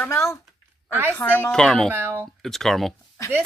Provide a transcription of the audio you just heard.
Caramel or caramel? Caramel. It's caramel. This